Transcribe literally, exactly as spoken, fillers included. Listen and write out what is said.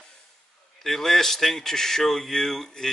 The last thing to show you is